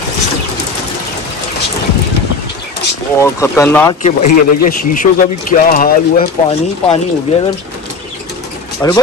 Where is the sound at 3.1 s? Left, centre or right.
Centre.